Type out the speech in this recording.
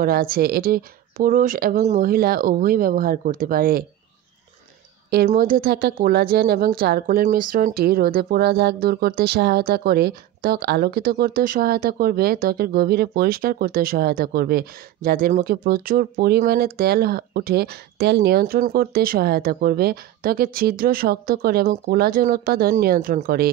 করা আছে। এটি পুরুষ এবং মহিলা উভয়ই ব্যবহার করতে পারে। এর মধ্যে থাকা কোলাজেন এবং চারকোলের মিশ্রণটি রোদে পোড়া দাগ দূর করতে সহায়তা করে, ত্বক আলোকিত করতেও সহায়তা করবে, ত্বকের গভীরে পরিষ্কার করতেও সহায়তা করবে। যাদের মুখে প্রচুর পরিমাণে তেল উঠে, তেল নিয়ন্ত্রণ করতে সহায়তা করবে, ত্বকের ছিদ্র শক্ত করে এবং কোলাজেন উৎপাদন নিয়ন্ত্রণ করে।